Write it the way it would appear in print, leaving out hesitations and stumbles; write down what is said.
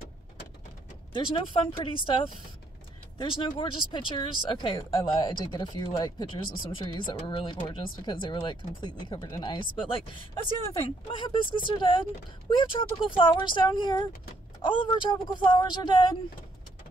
There's no fun, pretty stuff. There's no gorgeous pictures. Okay, I lie. I did get a few like pictures of some trees that were really gorgeous because they were like completely covered in ice. But like, that's the other thing. My hibiscus are dead. We have tropical flowers down here. All of our tropical flowers are dead.